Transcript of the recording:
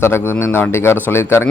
இருக்குதுன்னு இந்த வண்டிக்காரர் சொல்லியிருக்காருங்க.